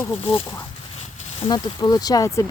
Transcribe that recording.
Боку. Вона тут, виходить,